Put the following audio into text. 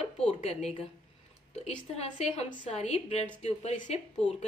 पोर करने का। तो इस तरह से हम सारी ब्रेड्स के ऊपर इसे पोर कर।